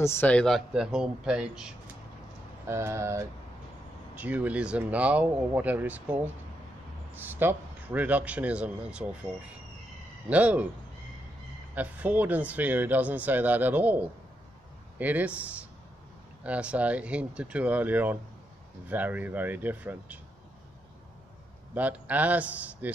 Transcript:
Say like the homepage, dualism now, or whatever it's called, stop reductionism and so forth. No, affordance theory doesn't say that at all. It is, as I hinted to earlier on, very, very different. But as this